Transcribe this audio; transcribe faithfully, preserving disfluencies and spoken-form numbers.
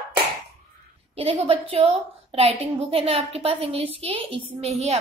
ये देखो बच्चों, राइटिंग बुक है ना आपके पास इंग्लिश की, इसमें ही।